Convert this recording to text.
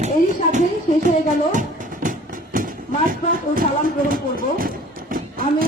এরই সাথেই শেষ হয়ে গেল মার্চ পাস্ট ও সালাম গ্রহণ করব। আমি।